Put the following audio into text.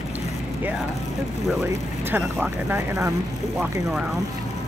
Yeah, it's really 10 o'clock at night and I'm walking around.